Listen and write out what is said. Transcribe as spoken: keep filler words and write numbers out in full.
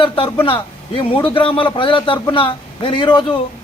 తరపున, ఈ మూడు గ్రామాల ప్రజల తరపున నేను ఈరోజు.